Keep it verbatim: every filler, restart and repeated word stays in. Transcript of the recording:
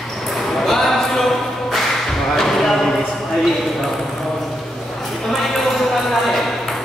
One zero. Baka.